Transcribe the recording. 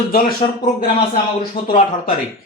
Jaleshwar programme আছে আমাদের 17-18 তারিখ।